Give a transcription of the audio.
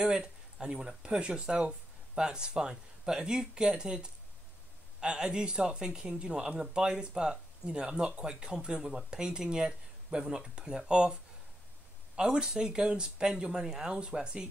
Do it and you want to push yourself, that's fine. But if you get it, if you start thinking, you know what, I'm going to buy this, but you know, I'm not quite confident with my painting yet, whether or not to pull it off, I would say go and spend your money elsewhere. See,